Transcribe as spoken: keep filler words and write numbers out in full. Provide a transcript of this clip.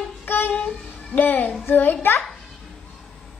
Kinh để dưới đất.